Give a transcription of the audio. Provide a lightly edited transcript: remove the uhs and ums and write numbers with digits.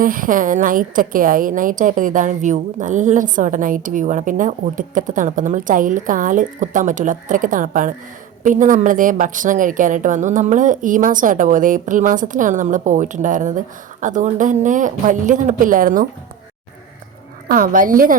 നൈറ്റൊക്കെ ആയി. നൈറ്റായപ്പോൾ ഇതാണ് വ്യൂ. നല്ല രസമായിട്ട് നൈറ്റ് വ്യൂ ആണ്. പിന്നെ ഒടുക്കത്തെ തണുപ്പ്, നമ്മൾ ടൈലിൽ കാല് കുത്താൻ പറ്റില്ല, അത്രയ്ക്ക് തണുപ്പാണ്. പിന്നെ നമ്മളിതേ ഭക്ഷണം കഴിക്കാനായിട്ട് വന്നു. നമ്മൾ ഈ മാസമായിട്ടാണ് പോയത്, ഏപ്രിൽ മാസത്തിലാണ് നമ്മൾ പോയിട്ടുണ്ടായിരുന്നത്. അതുകൊണ്ട് തന്നെ വലിയ തണുപ്പില്ലായിരുന്നു. വലിയ.